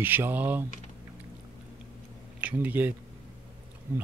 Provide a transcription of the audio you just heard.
چون دیگه اون.